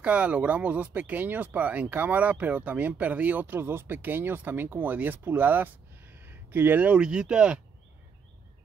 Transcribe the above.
Logramos dos pequeños en cámara, pero también perdí otros dos pequeños, también como de 10 pulgadas, que ya en la orillita.